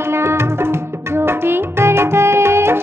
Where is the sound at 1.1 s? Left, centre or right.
Right.